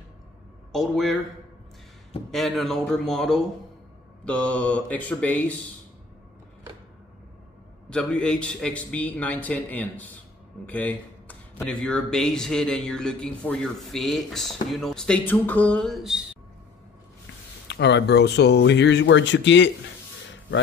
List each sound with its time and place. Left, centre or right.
0.7 s speech: centre
2.3 s speech: centre
7.9 s speech: centre
17.6 s speech: left